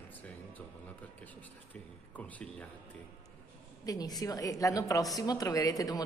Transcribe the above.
In zona perché sono stati consigliati. Benissimo, e l'anno prossimo troverete.